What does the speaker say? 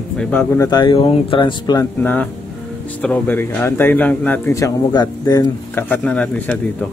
May bago na tayong transplant na strawberry. Aantayin lang natin siyang umugat. Then, kakat na natin siya dito.